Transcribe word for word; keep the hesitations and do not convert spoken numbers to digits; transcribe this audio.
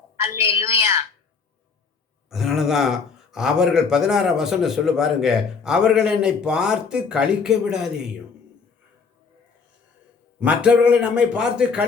அல்லேலூயா. அதனால தான் அவர்கள் பதினாறாம் வசனம் சொல்லு பாருங்க, அவர்கள் என்னை பார்த்து களிக்க விடாதேயும். மற்றவர்களை நம்மை பார்த்து களி.